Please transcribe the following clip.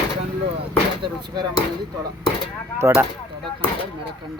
చికెన్లో అత్యంత రుచికరమైనది తొడ. తొడ. తొడకండ, మెడకండ.